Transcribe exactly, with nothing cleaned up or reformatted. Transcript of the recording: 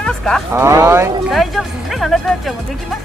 ますか？はい。大丈夫ですね。あなたたちはもうできます。